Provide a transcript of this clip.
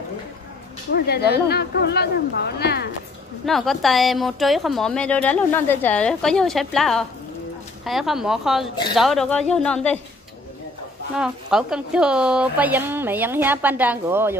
Nó có tay một trôi không mỏ mẹ đâu đó luôn non đây giờ có nhau sẽ plao hay không mỏ kho rau đâu có nhau non đây nó có căng cho ba dân mẹ dân hia ban trang của.